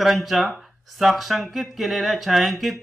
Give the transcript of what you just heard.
साक्षांकित केलेल्या छायांकित.